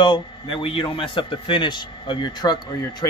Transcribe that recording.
That way you don't mess up the finish of your truck or your trailer.